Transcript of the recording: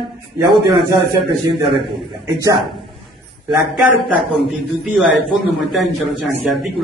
Y a vos te van a echar de ser presidente de la República. Echar. La Carta Constitutiva del Fondo Monetario Internacional, artículo